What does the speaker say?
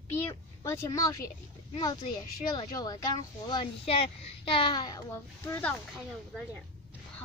冰，而且帽子也湿了，这我干活了。你现在要我不知道，我看一下我的脸。